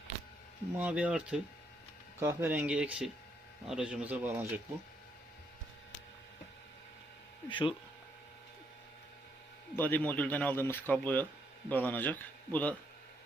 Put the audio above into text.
Mavi artı, kahverengi eksi aracımıza bağlanacak bu. Şu body modülden aldığımız kabloya bağlanacak. Bu da.